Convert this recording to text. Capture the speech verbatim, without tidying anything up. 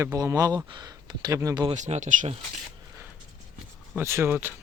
Було мало, потрібно було зняти ще оцю от.